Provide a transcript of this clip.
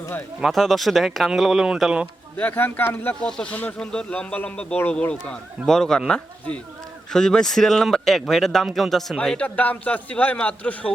মাথা দর্শক দেখে, কানগুলো বলেন উল্টানো। দেখান কানগুলা কত সুন্দর সুন্দর, লম্বা লম্বা বড় বড় কান। বড় কান না? জি। সজীব ভাই, সিরিয়াল নাম্বার 1 ভাই, এটার দাম কেমন চাচ্ছেন ভাই? এটার দাম চাচ্ছি ভাই মাত্র।